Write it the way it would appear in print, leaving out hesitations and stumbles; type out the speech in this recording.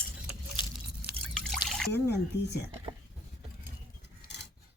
నేను తీసా.